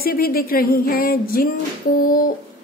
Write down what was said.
भी दिख रही हैं जिनको।